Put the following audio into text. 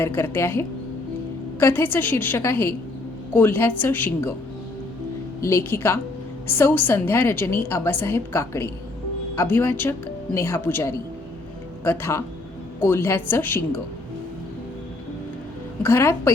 करते आहे. कथेचं शीर्षक आहे कोल्ह्याचं शिंग. लेखिका सौ संध्या रजनी आबासाहेब काकडे. अभिवाचक नेहा पुजारी. कथा कोल्ह्याचं शिंग. घरात.